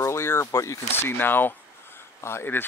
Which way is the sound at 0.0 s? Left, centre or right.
Left.